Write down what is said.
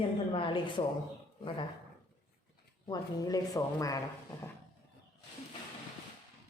ยนเพิ่นว่าเลข2นะคะ งวดนี้เลข2มาแล้วนะคะ